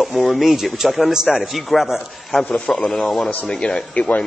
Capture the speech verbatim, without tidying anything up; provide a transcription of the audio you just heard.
More immediate, which I can understand. If you grab a handful of throttle on an R one or something, you know, it won't.